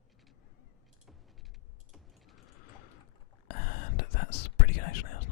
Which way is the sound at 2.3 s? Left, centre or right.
Left.